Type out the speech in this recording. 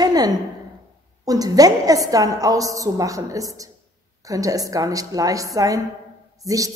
Kennen. Und wenn es dann auszumachen ist, könnte es gar nicht leicht sein, sich